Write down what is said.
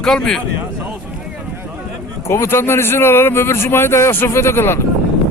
Kalmıyor. Komutandan izin alalım, öbür cumayı da Ayasofya'da kılalım.